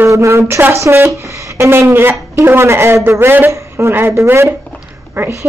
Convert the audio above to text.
Build mode, trust me. And then you want to add the red. You want to add the red right here.